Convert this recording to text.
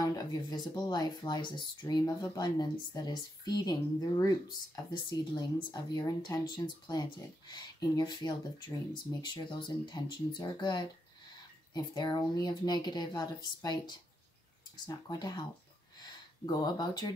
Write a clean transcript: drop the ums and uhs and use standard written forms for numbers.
Of your visible life lies a stream of abundance that is feeding the roots of the seedlings of your intentions planted in your field of dreams. Make sure those intentions are good. If they're only of negative out of spite, it's not going to help. Go about your